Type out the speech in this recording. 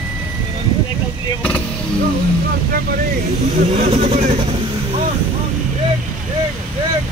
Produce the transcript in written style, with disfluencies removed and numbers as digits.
Chega, chega, chega.